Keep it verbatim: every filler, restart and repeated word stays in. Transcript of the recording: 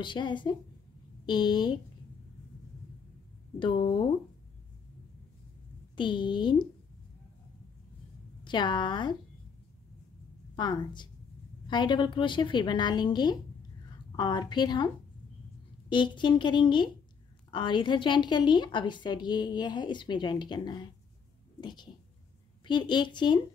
Crochet ऐसे, एक, दो, तीन, चार, पाँच, five double crochet फिर बना लेंगे। और फिर हम एक चेन करेंगे और इधर ज्वाइंट कर लिए। अब इस साइड ये ये है, इसमें ज्वाइंट करना है। देखिए फिर एक चेन।